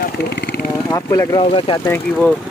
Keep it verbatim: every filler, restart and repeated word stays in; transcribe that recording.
तो आपको लग रहा होगा कहते हैं कि वो।